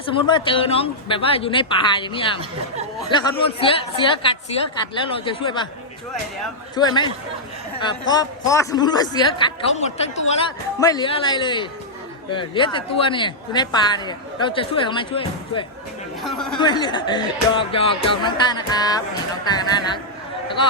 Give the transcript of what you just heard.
สมมติว่าเจอน้องแบบว่าอยู่ในป่าอย่างนี้อ่ะ แล้วเขาโดนเสือกัดเสือกัดแล้วเราจะช่วยปะ ช่วยเดี๋ยว ช่วยไหม พอสมมติว่าเสือกัดเขาหมดทั้งตัวแล้ว ไม่เหลืออะไรเลย เออเหลือแต่ตัวเนี่ยอยู่ในป่าเนี่ยเราจะช่วยเขาไหมช่วยช่วย ไม่เหลือหยอกหยอกหยอกน้องต้านะครับนี่น้องต้าน่ารักแล้วก็